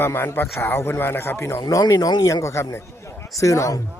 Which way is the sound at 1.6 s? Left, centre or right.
Left.